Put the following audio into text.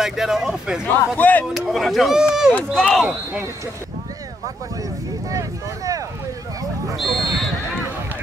Like that on offense. Quick! I wanna jump. Let's go! My question is,